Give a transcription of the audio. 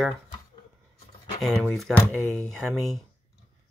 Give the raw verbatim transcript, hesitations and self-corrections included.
And we've got a Hemi.